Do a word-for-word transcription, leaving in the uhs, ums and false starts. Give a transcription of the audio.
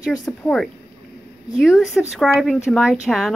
Your support. You subscribing to my channel.